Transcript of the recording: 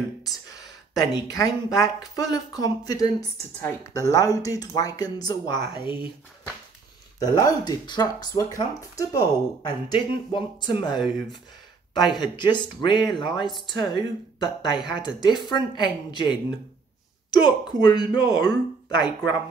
Then he came back full of confidence to take the loaded wagons away. The loaded trucks were comfortable and didn't want to move. They had just realised too that they had a different engine. "Duck we know," they grumbled.